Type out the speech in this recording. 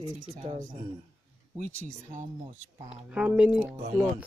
80,000. Which is how much per one? How many plot? Per one.